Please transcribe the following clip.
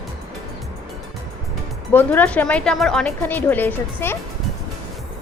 বন্ধুরা, সেমাইটা আমার অনেকখানি ঢলে এসেছে।